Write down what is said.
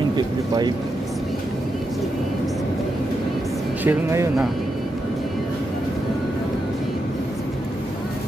55. Chill ngayon ah.